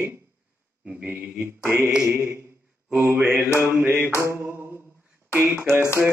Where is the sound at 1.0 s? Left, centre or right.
Right.